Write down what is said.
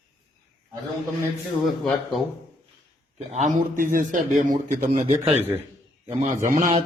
આજે હું તમને એટલી વાત કહું કે આ મૂર્તિ જે છે, બે મૂર્તિ તમને દેખાય છે, એમાં જમણા.